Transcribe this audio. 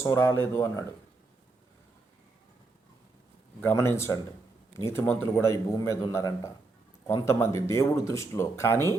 రాలేదు అన్నాడు. గమనించండి, నీతిమంతులు కూడా ఈ భూమి మీద ఉన్నారంట కొంతమంది దేవుడి దృష్టిలో. కానీ.